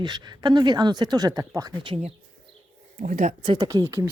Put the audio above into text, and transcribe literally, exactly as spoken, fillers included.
Та ну він, а ну це теж так пахне чи ні? Ой, да, це такий якимсь.